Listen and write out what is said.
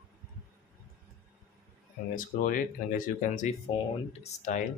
And scroll it, and guys, you can see font style.